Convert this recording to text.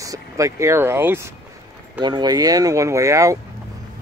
Like arrows. One way in, one way out.